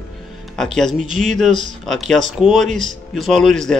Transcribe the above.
Aqui as medidas, aqui as cores e os valores dela.